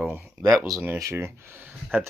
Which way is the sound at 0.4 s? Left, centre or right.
Right.